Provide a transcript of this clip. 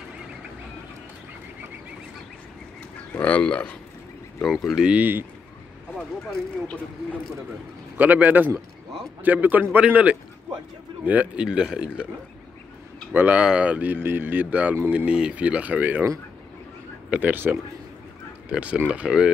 Voilà, donc lii. Côté bee des na. Ceeb bi kon bari na de. La ilaha illa. Voilà, lii daal mu ngi nii, fii la xewee, ah. Petersen la xewee.